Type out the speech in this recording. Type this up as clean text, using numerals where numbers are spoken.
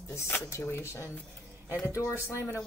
This situation. And the door slamming.